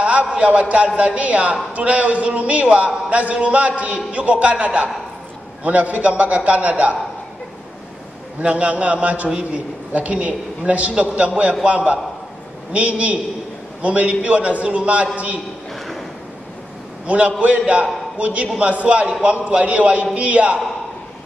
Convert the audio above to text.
Dhahabu ya Watanzania tunayodhulumiwa na dhulumati yuko Canada. Mnafika mpaka Canada, mnang'ang'aa macho hivi, lakini mnashindwa kutambua ya kwamba ninyi mumelipiwa na dhulumati. Mnakwenda kujibu maswali kwa mtu aliyewaibia.